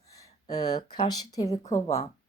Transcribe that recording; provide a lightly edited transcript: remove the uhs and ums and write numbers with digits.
Karşı evi kova.